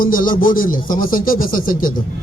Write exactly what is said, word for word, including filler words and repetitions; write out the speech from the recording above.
ಮುಂದೆ ಎಲ್ಲ ಬೋರ್ಡ್ ಇರಲಿ, ಸಮ ಸಂಖ್ಯೆ ಬೆಸ ಸಂಖ್ಯೆದ್ದು.